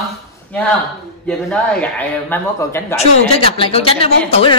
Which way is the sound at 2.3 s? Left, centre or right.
Centre.